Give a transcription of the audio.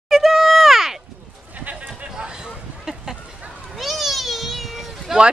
At that! Watch.